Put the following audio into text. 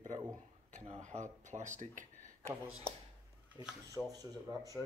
Brittle, kind of hard plastic covers, nice and soft so as it wraps round.